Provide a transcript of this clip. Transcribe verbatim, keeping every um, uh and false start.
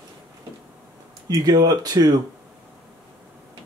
You go up to